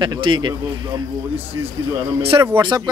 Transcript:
ठीक है। वो इस चीज़ की जो है ना, मैं सिर्फ व्हाट्सएप।